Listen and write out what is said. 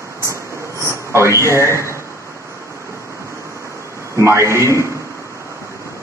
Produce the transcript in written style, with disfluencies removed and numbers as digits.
और ये है माइलिन।